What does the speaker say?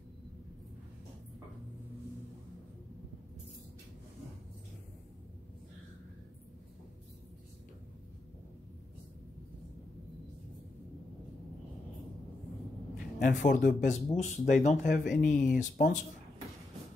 And for the basbous, they don't have any sponsor?